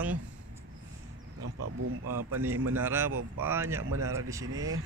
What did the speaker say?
Nampak apa ni menara, banyak menara di sini.